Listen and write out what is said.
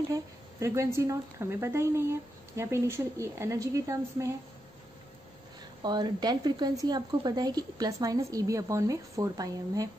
है। Frequency not हमें पता ही नहीं है, यहाँ पे इनिशियल एनर्जी के टर्म्स में है। और डेल फ्रिक्वेंसी आपको पता है कि plus minus EB upon में 4 पाई एम है।